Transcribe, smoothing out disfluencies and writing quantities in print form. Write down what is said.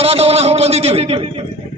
ಹೋರಾಟವನ್ನು ಹಮ್ಮಿಕೊಂಡಿದ್ದೀವಿ.